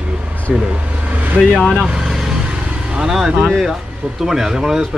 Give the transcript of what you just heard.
Steel. ഇത് ഈ ആന? ആന ഇത് കൊത്തുപണി, അത് നമ്മളെ.